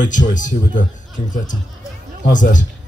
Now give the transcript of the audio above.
Choice. Here we go. King Flat. How's that?